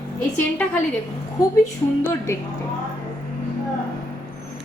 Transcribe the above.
এই চেনটা খালি দেখুন, খুবই সুন্দর দেখতে।